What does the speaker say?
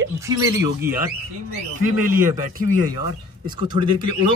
Female ही होगी यार, female ही है, बैठी हुई है यार। इसको थोड़ी देर के लिए उड़ो।